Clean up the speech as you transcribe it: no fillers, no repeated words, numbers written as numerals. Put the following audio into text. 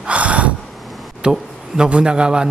はぁと信長は。